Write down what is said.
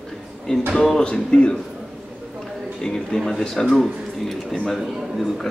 En todos los sentidos, en el tema de salud, en el tema de educación.